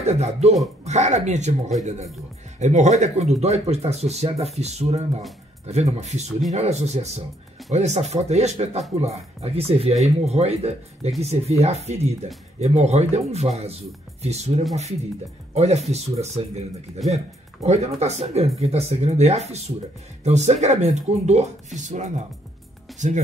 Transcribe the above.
Da dor, raramente hemorroida da dor. A hemorroida, quando dói, pode estar associada à fissura anal. Tá vendo uma fissurinha? Olha a associação. Olha essa foto é espetacular. Aqui você vê a hemorroida e aqui você vê a ferida. Hemorroida é um vaso, fissura é uma ferida. Olha a fissura sangrando aqui, tá vendo? A hemorroida não está sangrando, quem está sangrando é a fissura. Então, sangramento com dor, fissura anal.